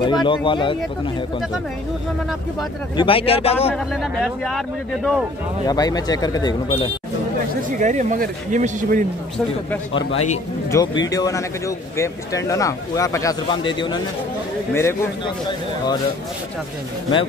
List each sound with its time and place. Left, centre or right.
0.0 s speech: centre
3.0 s speech: left
3.7 s speech: centre
5.7 s speech: centre
7.8 s speech: right
10.7 s speech: centre